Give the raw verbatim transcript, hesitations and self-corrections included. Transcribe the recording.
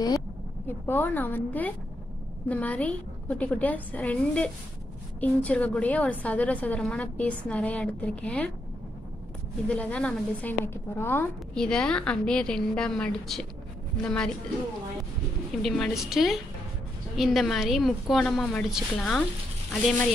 இப்போது நான் வந்து இந்த மாதிரி குட்டி குட்டியாக ரெண்டு இன்ச் இருக்கக்கூடிய ஒரு சதுர சதுரமான பீஸ் நிறையா எடுத்திருக்கேன். இதில் தான் நம்ம டிசைன் வைக்க போகிறோம். இதை அப்படியே ரெண்டாக மடித்து இந்த மாதிரி இப்படி மடிச்சுட்டு இந்த மாதிரி முக்கோணமாக மடிச்சுக்கலாம். அதே மாதிரி.